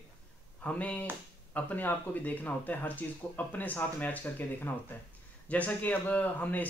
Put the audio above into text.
हमें अपने आप को भी देखना होता है, हर चीज़ को अपने साथ मैच करके देखना होता है। जैसा कि अब हमने।